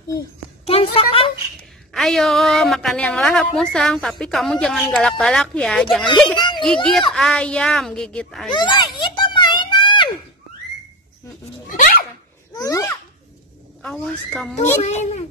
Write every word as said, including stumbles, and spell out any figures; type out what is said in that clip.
Dan saat Ayo makan yang lahap Musang, tapi kamu jangan galak-galak ya, jangan gigit, gigit ayam, gigit ayam. Itu mainan. Dulu, awas kamu. Mainan.